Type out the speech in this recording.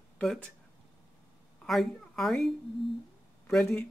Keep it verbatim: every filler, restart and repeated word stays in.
But I, I read it.